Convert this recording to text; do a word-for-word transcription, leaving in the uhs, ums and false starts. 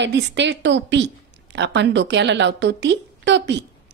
दिसते टोपी, आपण डोक्याला लावतो ती टोपी.